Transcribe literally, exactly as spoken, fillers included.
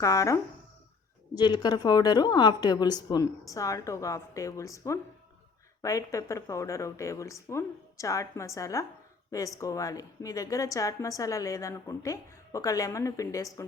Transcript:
కారం, జీలకర్ర powder half table spoon, salt ఒక half table spoon, white pepper powder ఒక టేబుల్ స్పూన్, చాట్ మసాలా వేసుకోవాలి. మీ దగ్గర చాట్ మసాలా లేదనుకుంటే ఒక లెమన్ పిండేసుకుంటే.